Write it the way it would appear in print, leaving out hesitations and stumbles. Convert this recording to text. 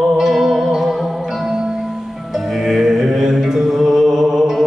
愿得。